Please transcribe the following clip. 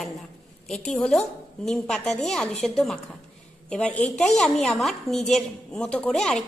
রান্না। এটি হলো নিম পাতা দিয়ে আলু সেদ্ধ মাখা। এবার এইটাই আমি আমার নিজের মতো করে আরেকটু।